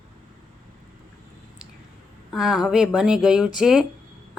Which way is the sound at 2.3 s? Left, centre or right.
Centre.